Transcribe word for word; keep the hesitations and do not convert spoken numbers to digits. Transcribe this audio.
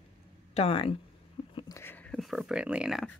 Dawn, appropriately enough.